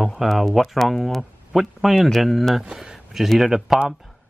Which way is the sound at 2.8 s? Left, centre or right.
Centre.